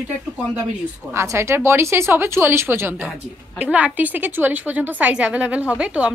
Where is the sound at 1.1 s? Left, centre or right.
Right.